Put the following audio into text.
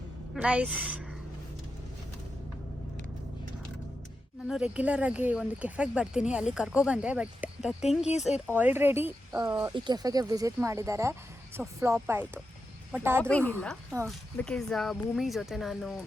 Nice. ನಾನು regular ಆಗಿ ಒಂದು ಕೆಫೆಗೆ ಬರ್ತೀನಿ, ಅಲ್ಲಿ ಕರ್ಕೊಬಂದೆ. But the thing is, ಇದು ಆಲ್ರೆಡಿ ಈ ಕೆಫೆಗೆ ವಿಸಿಟ್ ಮಾಡಿದ್ದಾರೆ, ಸೊ ಫ್ಲಾಪ್ ಆಯಿತು. ಬಟ್ ಆದರೂ ಇಲ್ಲ, because ಭೂಮಿ ಜೊತೆ ನಾನು.